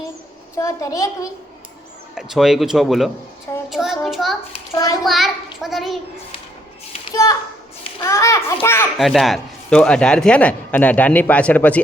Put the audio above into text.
6 તરી 21. 6 1 6 બોલો. 6 6 1 6, 6 દુ 12, 6 તરી 6 18. 18. તો 18 થયા ને? અને 18ની પાછળ પછી.